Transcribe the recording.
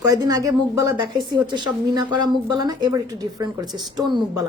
কয়েকদিন আগে মুখবালা দেখাইছি হচ্ছে সব মিনা করা মুখবালা না, এবার একটু ডিফারেন্ট করেছি, স্টোন মুখবালা।